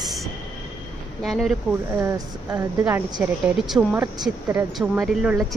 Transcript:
ഞാനൊരു ഇത് കാണിച്ചു തരട്ടെ. ഒരു ചുമരിലുള്ള.